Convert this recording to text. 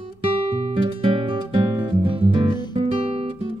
(no speech)